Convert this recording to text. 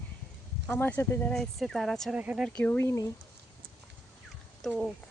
আমার সাথে যারা এসছে তারা ছাড়া এখানে আর কেউই নেই। তো।